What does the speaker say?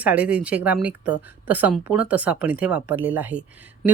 350 ग्राम निघतं, तर संपूर्ण तसं आपण इथे वापरलेलं आहे.